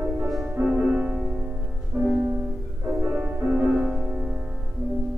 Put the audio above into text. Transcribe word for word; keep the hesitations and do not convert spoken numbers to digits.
(no speech)